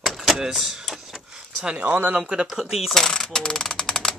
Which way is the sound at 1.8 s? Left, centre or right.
Right.